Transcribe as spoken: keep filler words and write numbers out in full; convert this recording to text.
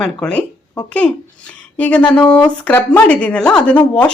ಮಾಡ್ಕೊಳ್ಳಿ. ಓಕೆ, ಈಗ ನಾನು ಸ್ಕ್ರಬ್ ಮಾಡಿದ್ದೀನಲ್ಲ, ಅದನ್ನು ವಾಶ್.